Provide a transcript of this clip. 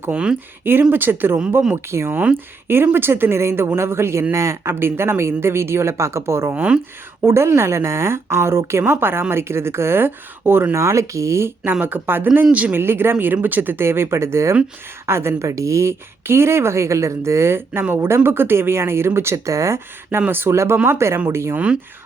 இரும்புச்சத்து ரொம்ப முக்கியம். இரும்புச்சத்து நிறைந்த உணவுகள் என்ன அப்படின்னு தான் நம்ம இந்த வீடியோவில் பார்க்க போகிறோம். உடல் நலனை ஆரோக்கியமாக பராமரிக்கிறதுக்கு ஒரு நாளைக்கு நமக்கு 15 மில்லிகிராம் இரும்புச்சத்து தேவைப்படுது. அதன்படி கீரை வகைகள்லேருந்து நம்ம உடம்புக்கு தேவையான இரும்புச்சத்தை நம்ம சுலபமாக பெற முடியும்.